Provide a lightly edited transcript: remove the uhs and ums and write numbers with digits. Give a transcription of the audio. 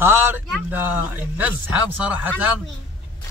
الا الزحام صراحة.